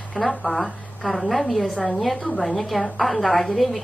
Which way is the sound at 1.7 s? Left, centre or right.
Centre.